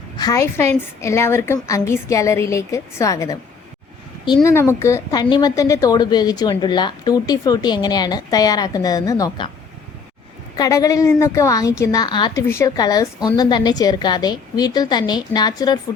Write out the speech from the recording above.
Hi friends, എല്ലാവർക്കും അങ്കീസ് ഗാലറിയിലേക്ക് സ്വാഗതം. ഇന്ന് നമുക്ക് തണ്ണിമത്തന്റെ തോടുപയോഗിച്ചുകൊണ്ടുള്ള ടൂട്ടി ഫ്രൂട്ടി എങ്ങനെയാണ് തയ്യാറാക്കുന്നതെന്ന് നോക്കാം. കടകളിൽ നിന്നൊക്കെ വാങ്ങിക്കുന്ന ആർട്ടിഫിഷ്യൽ കളേഴ്സ് ഒന്നും തന്നെ ചേർക്കാതെ വീട്ടിൽ തന്നെ നാച്ചുറൽ ഫുഡ്.